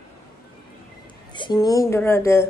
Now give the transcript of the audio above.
Sini diorang ada.